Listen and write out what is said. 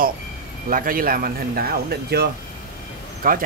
Là coi như là màn hình đã ổn định chưa, có.